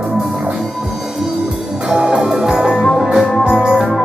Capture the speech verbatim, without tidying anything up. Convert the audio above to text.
(no speech)